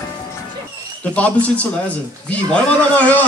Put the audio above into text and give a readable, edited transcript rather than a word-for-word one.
Das war ein bisschen zu leise. Wie, wollen wir noch mal hören?